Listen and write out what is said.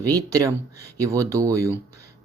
Повітрям і водою.